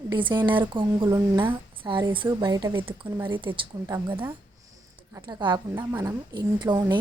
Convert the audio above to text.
Designer కొంగులున్న saris బయట వెతుక్కుని మరీ తెచ్చుకుంటాం కదా. అట్లా కాకుండా మనం ఇంట్లోనే.